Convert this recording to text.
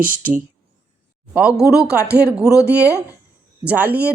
মিষ্টি। অগুরু কাঠের গুঁড়ো দিয়ে জ্বালিয়ে।